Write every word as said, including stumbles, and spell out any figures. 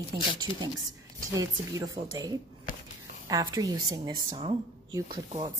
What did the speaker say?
Think of two things. Today it's a beautiful day. After you sing this song, you could go.